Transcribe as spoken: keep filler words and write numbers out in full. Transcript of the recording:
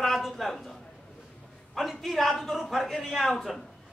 राजदूतलाई हुन्छ। अनि ती राजदूतहरू फर्केर यहाँ आउँछन्।